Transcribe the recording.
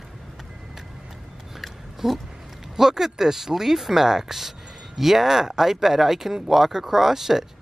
Look at this LeafMax. Yeah, I bet I can walk across it.